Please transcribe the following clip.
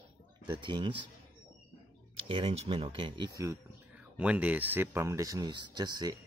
The things, arrangement, okay? If you, when they say permutation, you just say.